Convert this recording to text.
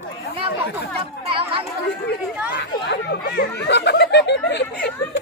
แม่ผมจะไปเอามัน